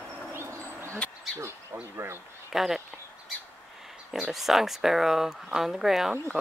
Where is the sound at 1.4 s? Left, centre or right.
Right.